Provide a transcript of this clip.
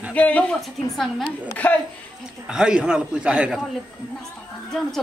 बौआ छथिन संग में। है हमरा लग पैसा है। नाश्ता पानी जाउ।